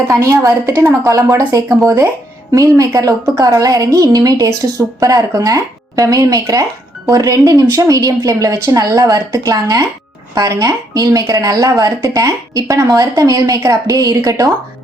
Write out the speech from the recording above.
தனியாக வறுத்துட்டு நம்ம குழம்போட சேர்க்கும் போது மீல் மேக்கரில் உப்பு காரம்லாம் இறங்கி இன்னுமே டேஸ்ட்டு சூப்பராக இருக்குங்க. இப்போ மீல் மேக்கரை ஒரு 2 நிமிஷம் மீடியம் ஃப்ளேமில் வச்சு நல்லா வறுத்துக்கலாங்க. பாருங்க, மீல் மேக்கரை நல்லா வறுத்துட்டேன். இப்போ நம்ம வறுத்த மீல் மேக்கர் அப்படியே இருக்கட்டும்.